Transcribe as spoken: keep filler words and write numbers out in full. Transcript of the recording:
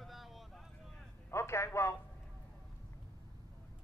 Okay, well,